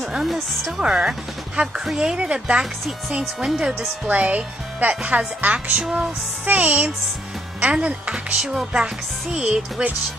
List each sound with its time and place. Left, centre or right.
0.2 s speech: centre
0.8 s speech: centre
1.6 s speech: right
2.0 s speech: centre
3.1 s speech: centre
4.1 s speech: right
5.8 s speech: centre
6.4 s speech: right